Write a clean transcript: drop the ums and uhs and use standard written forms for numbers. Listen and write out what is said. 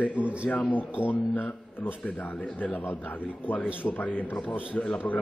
Iniziamo con l'ospedale della Val d'Agri. Qual è il suo parere in proposito e la programmazione?